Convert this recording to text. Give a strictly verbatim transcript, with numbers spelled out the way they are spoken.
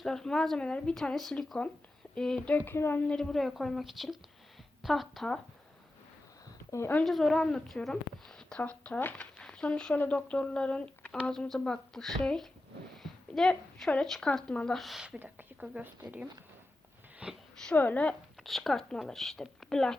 Malzemeler: bir tane silikon. E, dökülenleri buraya koymak için tahta. E, önce zoru anlatıyorum. Tahta. Sonra şöyle doktorların ağzımıza baktığı şey. Bir de şöyle çıkartmalar. Bir dakika göstereyim. Şöyle çıkartmalar işte. Black.